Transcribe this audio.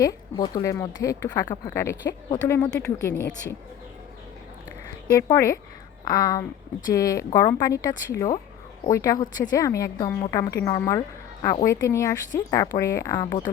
বোতলের মধ্যে একটু ফাঁকা ফাঁকা রেখে বোতলের মধ্যে ঢুকিয়ে নিয়েছি। এরপরে যে গরম পানিটা ছিল ওইটা হচ্ছে যে আমি একদম মোটামুটি নর্মাল ওয়েতে নিয়ে আসছি। তারপরে বোতল।